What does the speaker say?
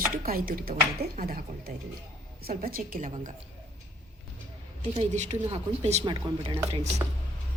ಅಷ್ಟು ಕಾಯಿ ತುರಿ ತೊಗೊಂಡಿದ್ದೆ, ಅದು ಹಾಕೊಳ್ತಾ ಇದ್ದೀನಿ. ಸ್ವಲ್ಪ ಚಕ್ಕೆ ಲವಂಗ. ಈಗ ಇದಿಷ್ಟನ್ನು ಹಾಕೊಂಡು ಪೇಸ್ಟ್ ಮಾಡ್ಕೊಂಡ್ಬಿಡೋಣ ಫ್ರೆಂಡ್ಸ್.